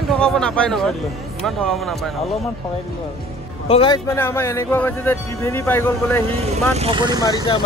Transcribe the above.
ঠগাব নাপায় নহয়, ইমান ঠগাব নাপায় নহয়। অলপমান ঠগাই দিলো আৰু। গাইজ, মানে আমাৰ এনেকুৱা হৈছে যে ত্ৰিবেণী পাই গ'ল বোলে সি, ইমান ঠগনি মাৰিছে আমাক।